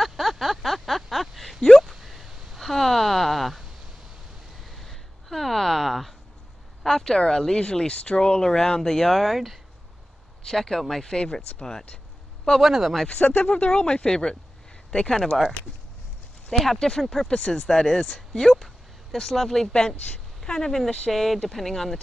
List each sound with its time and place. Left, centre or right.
0.0 s a sound: centre
2.0 s a sound: centre
2.6 s a sound: centre
4.6 s a sound: centre
6.8 s speech: centre
7.6 s speech: left
12.5 s speech: centre
13.1 s speech: left
16.7 s speech: centre
17.3 s speech: left
17.6 s speech: centre
20.1 s a woman's voice: centre
21.1 s speech: centre